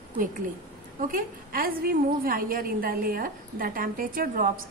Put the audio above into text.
quickly. Okay, as we move higher in the layer, the temperature drops.